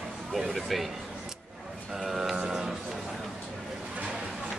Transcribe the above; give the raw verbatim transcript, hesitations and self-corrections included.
What would it be? Uh,